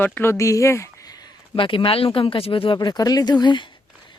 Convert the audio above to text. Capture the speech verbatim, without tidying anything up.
આટલો દી હે, બાકી માલનું કામકાજ બધું આપણે કરી લીધું હે.